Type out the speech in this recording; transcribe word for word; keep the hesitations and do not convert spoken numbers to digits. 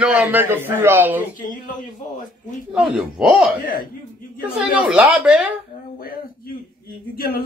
Know I make a few dollars. Can, can you lower your voice? We, Lower your voice. Yeah, you you get This ain't no library. Uh, well, you you, you getting a